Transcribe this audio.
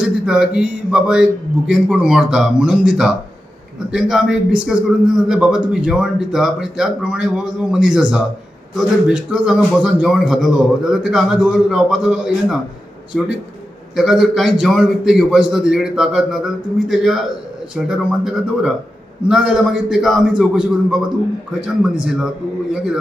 दिता की बाबा एक भुकेन कोण मरता म्हणून दिता. तांकां आमी एक डिस्कस करून सांगलें, बाबा तुमी जेवण दिता पण त्याच प्रमाणे हो जो मनीस आसा तो जर बेश्टोच हांगा बसोन जेवण खातलो जाल्यार ताका हांगा दवर रावपाचो हें ना. शेवटी ताका जर कांय जेवण विकतें घेवपाचें सुद्दां तेजे कडेन ताकद ना जाल्यार तुमी तेज्या शेल्टर रुमान ताका दवरा, ना जाल्यार मागीर ताका आमी चवकशी करून बाबा तूं खंयच्यान मनीस येयला, तूं हें कितें.